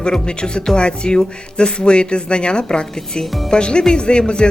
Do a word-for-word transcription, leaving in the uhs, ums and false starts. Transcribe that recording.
Виробничу ситуацію, засвоїти знання на практиці. Важливий взаємозв'язок.